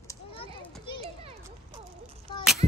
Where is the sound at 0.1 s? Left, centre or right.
Centre.